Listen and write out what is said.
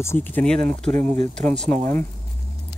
Ten jeden, który mówię, trącnąłem.